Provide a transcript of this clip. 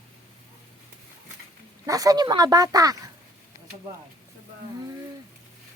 Nasaan yung mga bata? Nasa bahay. Sa bahay.